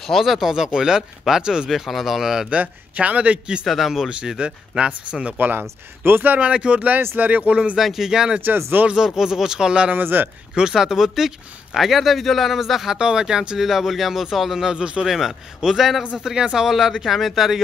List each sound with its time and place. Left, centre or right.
0.0 s speech: centre
2.5 s speech: right
3.6 s a man's voice: centre
4.1 s speech: right
5.4 s speech: right
6.4 s speech: right
7.7 s speech: centre
9.9 s a man's voice: right
10.5 s speech: centre
15.0 s a man's voice: centre
16.0 s speech: centre